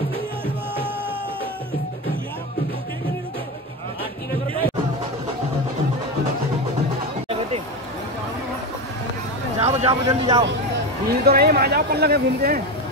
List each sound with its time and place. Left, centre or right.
9.6 s speech: right
11.1 s speech: right